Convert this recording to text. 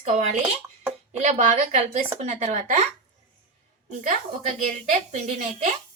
ఇలా బాగా కలిపేసుకున్న తర్వాత ఇంకా ఒక గెరిటె పిండిని అయితే.